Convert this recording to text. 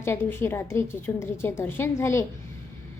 दिवशी रात्री चिचुंद्रीचे दर्शन झाले.